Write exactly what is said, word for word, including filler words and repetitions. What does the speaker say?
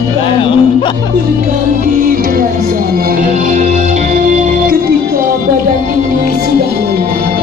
Tahun berganti dengan zaman. Ketika badan ini sudah lelah.